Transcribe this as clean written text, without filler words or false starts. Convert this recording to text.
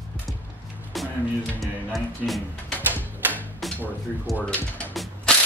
I am using a 19 or 3/4.